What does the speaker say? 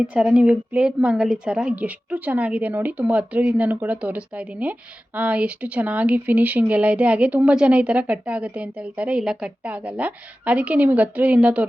ಸರ ನೀವು ಪ್ಲೇಟ್ ಮಂಗಲಿ ಸರ ಎಷ್ಟು ಚೆನ್ನಾಗಿದೆ ನೋಡಿ. ತುಂಬ ಹತ್ರದಿಂದನೂ ಕೂಡ ತೋರಿಸ್ತಾ ಇದ್ದೀನಿ. ಎಷ್ಟು ಚೆನ್ನಾಗಿ ಫಿನಿಶಿಂಗ್ ಎಲ್ಲ ಇದೆ. ಹಾಗೆ ತುಂಬ ಜನ ಈ ಥರ ಕಟ್ಟಾಗುತ್ತೆ ಅಂತ ಹೇಳ್ತಾರೆ, ಇಲ್ಲ ಕಟ್ಟಾಗಲ್ಲ. ಅದಕ್ಕೆ ನಿಮಗೆ ಹತ್ರದಿಂದ.